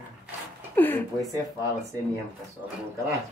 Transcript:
Depois você fala, você mesmo com a sua boca lá.